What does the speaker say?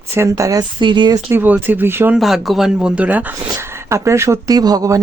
তারা সিরিয়াসলি বলছি ভীষণ ভাগ্যবান বন্ধুরা। আপনারা সত্যিই ভগবানের।